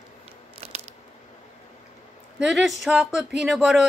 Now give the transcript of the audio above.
They're just chocolate peanut butter